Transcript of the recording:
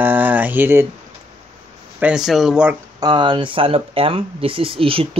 He did pencil work on Son of M. This is issue 2.